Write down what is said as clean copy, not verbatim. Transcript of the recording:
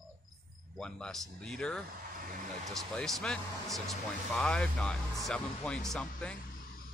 One less liter in the displacement, 6.5, not 7 point something.